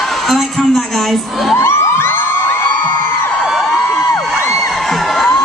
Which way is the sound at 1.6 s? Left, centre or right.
Left.